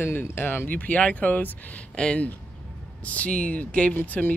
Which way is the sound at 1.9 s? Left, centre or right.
Centre.